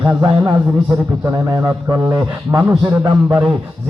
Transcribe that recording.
যায় না জিনিসের পিছনে মেহনত করলে মানুষের দাম বাড়ে।